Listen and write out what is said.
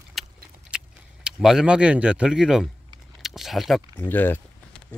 마지막에 이제 들기름 살짝 이제.